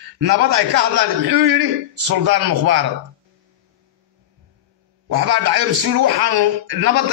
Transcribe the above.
Nabad ay ka hadlaan. Muxuu yidhi Suldaan Mukhbaarad? Waxbaa dhacay, mas-uul waxaanu nabadda.